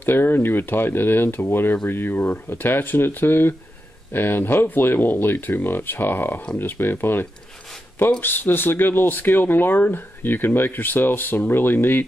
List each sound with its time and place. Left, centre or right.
0.0 s speech: left